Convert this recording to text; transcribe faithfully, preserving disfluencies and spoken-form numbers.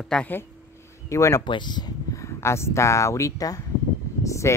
Y bueno, pues hasta ahorita se